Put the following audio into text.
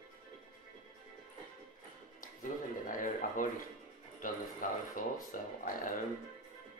The good thing is I've already done this car before, so I own.